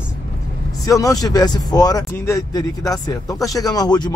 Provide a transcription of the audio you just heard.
Se eu não estivesse fora, ainda teria que dar certo. Então tá chegando uma rua de